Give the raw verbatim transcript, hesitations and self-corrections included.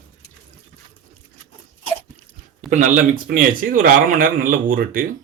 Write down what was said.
இப்போ நல்லா மிக்ஸ் பண்ணியாச்சு. இது ஒரு அரை மணி நேரம் நல்லா ஊறட்டு.